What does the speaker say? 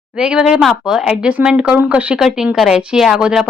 वेगवेगळे मापं ॲडजस्टमेंट करून कशी कटिंग करायची या अगोदर आपण.